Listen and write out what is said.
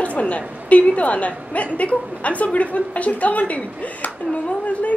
बनना है, टीवी तो आना है, मैं देखो I am so beautiful, I should come on TV. And mama was like,